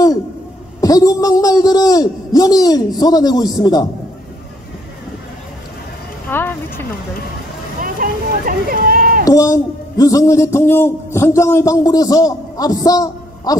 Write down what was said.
폐륜 막말들을 연일 쏟아내고 있습니다. 아, 미친놈들. 또한 윤석열 대통령 현장을 방문해서 압사.